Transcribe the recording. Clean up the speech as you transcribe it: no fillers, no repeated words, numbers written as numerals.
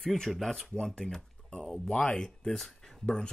Future. That's one thing why this burns.